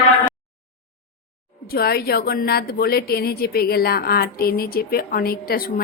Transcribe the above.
জয় জগন্নাথ বলে ট্রেনে চেপে গেলাম। আর ট্রেনে চেপে অনেকটা সময়।